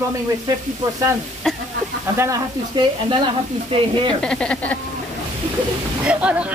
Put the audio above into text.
Coming with 50%, and then I have to stay here. Oh, no.